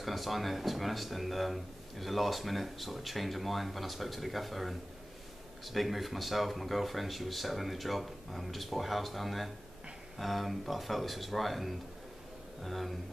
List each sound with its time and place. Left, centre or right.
0.0 s speech: centre